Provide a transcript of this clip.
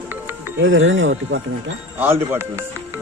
ఏది revenue department? All departments.